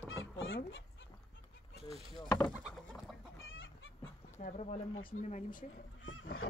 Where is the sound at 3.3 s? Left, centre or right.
Left.